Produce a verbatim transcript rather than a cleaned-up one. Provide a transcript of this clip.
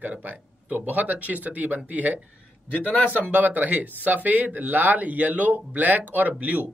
कर पाए। तो बहुत अच्छी स्थिति बनती है। जितना संभवत रहे सफेद, लाल, येलो, ब्लैक और ब्लू।